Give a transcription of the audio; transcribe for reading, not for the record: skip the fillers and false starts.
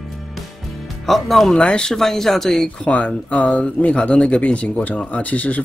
好，那我们来示范一下这一款密卡登的一个变形过程啊，其实是。